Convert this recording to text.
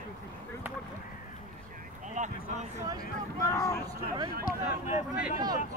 Unlucky, boys.